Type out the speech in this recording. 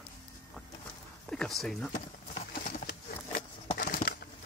I think I've seen that.